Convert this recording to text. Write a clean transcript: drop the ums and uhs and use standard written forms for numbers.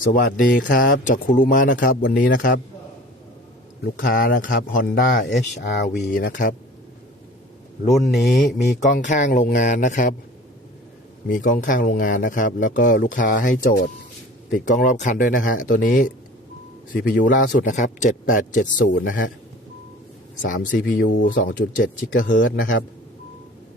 สวัสดีครับจากคุรุมานะครับ วันนี้นะครับ ลูกค้านะครับ Honda HR-V นะครับ รุ่นนี้มีกล้องข้างโรงงานนะครับ มีกล้องข้างโรงงานนะครับ แล้วก็ลูกค้าให้โจทย์ติดกล้องรอบคันด้วยนะฮะตัวนี้ CPU ล่าสุดนะครับ 7870 นะฮะ 3 CPU 2.7 GHz นะครับ